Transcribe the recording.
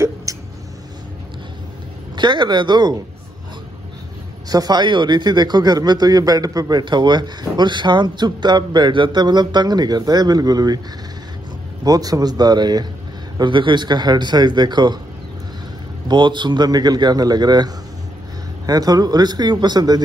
क्या कर रहे हैं तू? सफाई हो रही थी देखो घर में, तो ये बेड पे बैठा हुआ है और शांत चुपचाप बैठ जाता है, मतलब तंग नहीं करता है बिल्कुल भी, बहुत समझदार है ये। और देखो इसका हेड साइज देखो, बहुत सुंदर निकल के आने लग रहा है थोड़ा। और इसको यूं पसंद है।